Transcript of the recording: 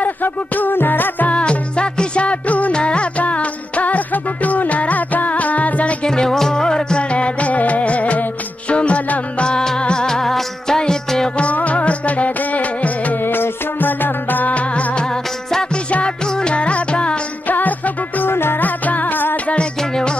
خګټونه راکا، ساقي شاټونه راکا، تار خګټونه راکا، زړګی مې اور کړی دی شوم لمبا، چا یې پیغور کړی دی شوم لمبا. ساقي شاټونه راکا، تار خګټونه راکا، زړګی مې.